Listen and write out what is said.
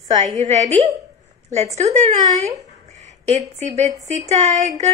So are you ready? Let's do the rhyme. Itsy bitsy tiger.